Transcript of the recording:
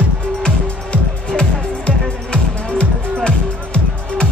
Ted House is better than Mickey Mouse. That's funny.